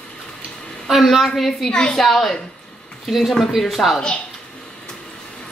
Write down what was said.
I'm not gonna feed you salad. She thinks I'm gonna feed her salad.